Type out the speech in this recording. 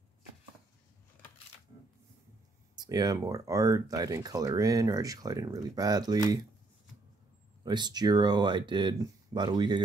Yeah, more art that I didn't color in, or I just colored in really badly. This Jiro I did about a week ago.